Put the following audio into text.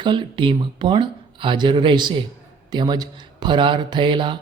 Team પણ હાજર રહેશે. તેમજ ફરાર થયેલા.